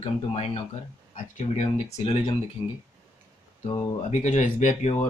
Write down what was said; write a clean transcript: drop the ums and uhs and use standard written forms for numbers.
Welcome to mind knocker. आज के video में हम एक सिलोजिज्म देखेंगे। तो अभी का जो SBI PO।